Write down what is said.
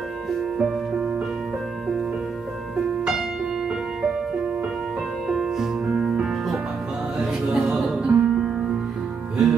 Oh, my love.